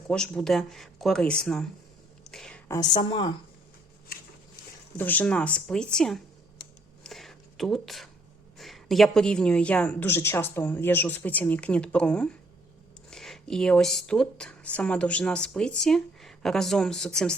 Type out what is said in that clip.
Також буде корисно. Сама довжина спиці тут, я порівнюю, я дуже часто в'яжу спицями Knit Pro. І ось тут сама довжина спиці разом з цим.